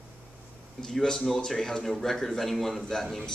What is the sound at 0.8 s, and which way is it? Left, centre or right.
A man's voice, centre.